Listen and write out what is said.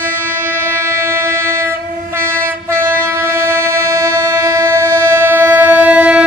(no speech)